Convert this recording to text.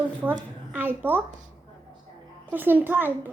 Włos albo. Coś to albo.